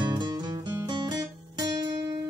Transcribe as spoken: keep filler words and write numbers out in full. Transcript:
(no speech)